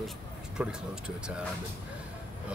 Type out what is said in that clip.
It was pretty close to a tie, but.